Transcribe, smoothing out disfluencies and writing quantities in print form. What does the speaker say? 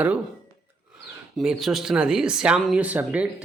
మీరు చూస్తున్నది Shyam news update.